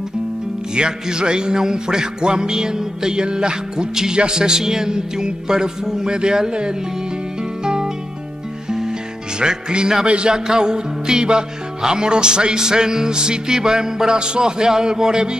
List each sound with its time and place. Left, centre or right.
0.7 s music: right
10.0 s music: right
10.3 s music: right